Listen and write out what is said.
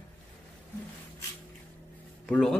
물론.